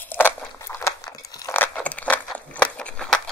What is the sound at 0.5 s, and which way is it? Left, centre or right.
Crunch, left.